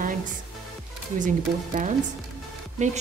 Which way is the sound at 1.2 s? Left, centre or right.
Right.